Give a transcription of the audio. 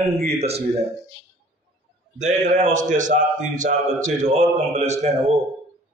नंगी तस्वीरें देख रहे हैं। उसके साथ 3-4 बच्चे जो और कम्प्लेक्स के हैं वो।